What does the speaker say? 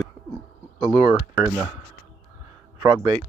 A lure in the frog bait.